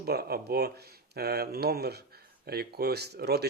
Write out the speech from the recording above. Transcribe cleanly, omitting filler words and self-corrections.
Або номер якогось родича.